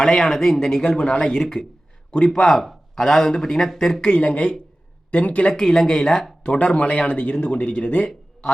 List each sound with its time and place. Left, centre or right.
0.0 s speech: centre
4.0 s speech: left
5.5 s speech: centre
6.4 s speech: left